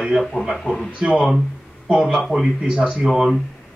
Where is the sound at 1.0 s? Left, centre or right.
Centre.